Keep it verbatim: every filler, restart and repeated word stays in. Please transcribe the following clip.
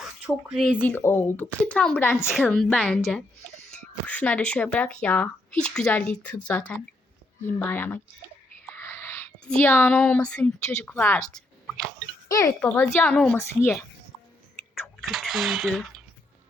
Çok rezil olduk. Lütfen buradan çıkalım bence. Şunları da şöyle bırak ya. Hiç güzel değil tadı zaten. Yiyeyim bari ama. Ziyan olmasın çocuklar. Evet baba, ziyan olmasın, ye. Çok kötüydü.